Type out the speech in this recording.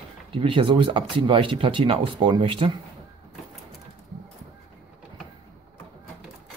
Die will ich ja sowieso abziehen, weil ich die Platine ausbauen möchte.